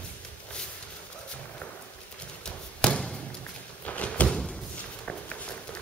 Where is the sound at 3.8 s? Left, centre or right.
Left.